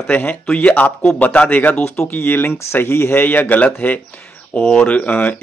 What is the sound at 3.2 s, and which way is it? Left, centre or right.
Speech, left.